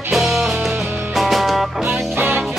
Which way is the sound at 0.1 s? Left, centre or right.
Centre.